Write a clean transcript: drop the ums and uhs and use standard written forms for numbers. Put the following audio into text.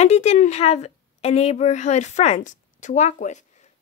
Andy didn't have a neighborhood friends to walk with.